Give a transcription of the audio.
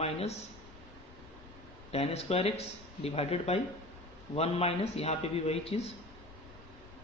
Minus tan square x divided by 1 minus, यहाँ पे भी वही चीज़।